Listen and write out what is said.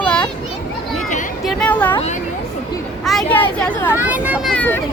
Olar. Necə? Girmək olar. Ay, gəl, gəl.